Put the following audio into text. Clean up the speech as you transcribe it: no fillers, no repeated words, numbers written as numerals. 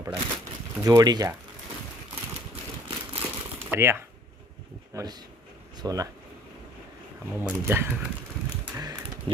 આપણા જોડી છે. અર્યા સોના આમાં મંજા.